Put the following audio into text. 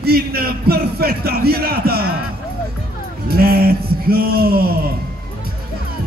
In perfetta virata. Let's go!